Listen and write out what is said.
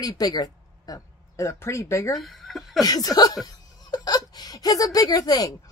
Pretty bigger. Is a pretty bigger? Is a bigger thing.